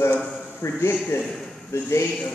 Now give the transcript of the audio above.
Have predicted the date of